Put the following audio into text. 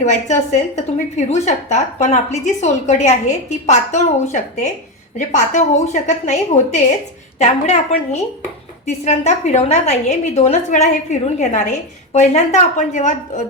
फिरवायचं असेल तर तुम्ही फिरू शकतात, पण आपली जी सोलकढी आहे ती पातळ होऊ शकते, म्हणजे पातळ होऊ शकत नाही, होतेच. त्यामुळे आपण ही तिसऱ्यांदा फिरवणार नाहीये. मी दोनच वेळा हे फिरून घेणार आहे. पहिल्यांदा आपण जेव्हा